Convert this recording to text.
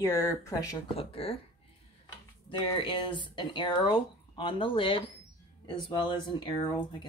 Your pressure cooker. There is an arrow on the lid as well as an arrow, I guess.